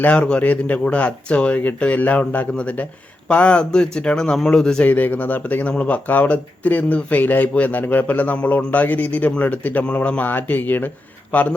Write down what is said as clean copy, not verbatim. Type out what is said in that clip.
എല്ലാവർക്കും അറിയാം ഇതിന്റെ കൂടെ അച്ച കിട്ടും എല്ലാം ഉണ്ടാക്കുന്നതിന്റെ. അപ്പോൾ അത് വെച്ചിട്ടാണ് നമ്മളിത് ചെയ്തേക്കുന്നത്. അപ്പോഴത്തേക്ക് നമ്മൾ പക്കാവിടെ ഇത്തിരി ഒന്ന് ഫെയിലായി പോയി. എന്നാലും കുഴപ്പമില്ല, നമ്മൾ ഉണ്ടാക്കിയ രീതിയിൽ നമ്മളെടുത്തിട്ട് നമ്മളിവിടെ മാറ്റി വയ്ക്കുകയാണ്. അപ്പം.